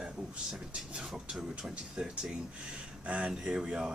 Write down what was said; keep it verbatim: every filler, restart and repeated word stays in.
Uh, oh, seventeenth of October twenty thirteen, and here we are.